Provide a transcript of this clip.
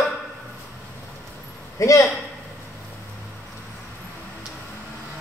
Hingi!